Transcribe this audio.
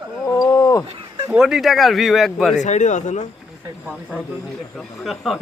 ও কোটি টাকার ভিউ একবারে। সাইডেও আছে না?